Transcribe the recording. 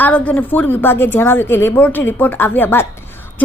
આરોગ્ય અને ફૂડ વિભાગે જણાવ્યું કે લેબોરેટરી રિપોર્ટ આવ્યા બાદ.